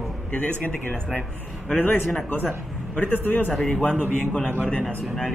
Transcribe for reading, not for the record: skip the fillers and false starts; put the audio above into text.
Que es gente que las trae. Pero les voy a decir una cosa. Ahorita estuvimos averiguando bien con la Guardia Nacional.